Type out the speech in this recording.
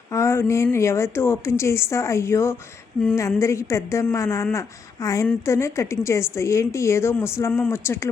నేను ఎవరితో ఓపెన్ చేయిస్తా? అయ్యో, అందరికీ పెద్ద మా నాన్న, ఆయనతోనే కటింగ్ చేస్తా. ఏంటి ఏదో ముసలమ్మ ముచ్చట్లు.